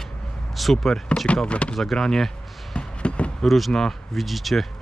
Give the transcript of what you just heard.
Super ciekawe zagranie. Różna, widzicie,